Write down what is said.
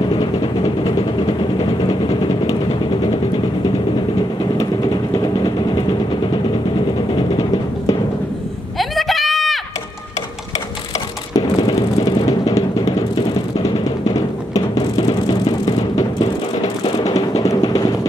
M 桜。